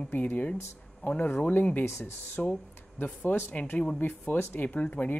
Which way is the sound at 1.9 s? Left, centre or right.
Left.